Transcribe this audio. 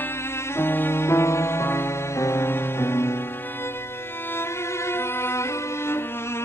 (no speech)